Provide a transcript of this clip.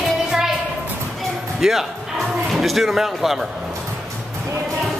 Yeah, just doing a mountain climber.